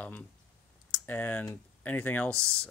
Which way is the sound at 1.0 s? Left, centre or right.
Left.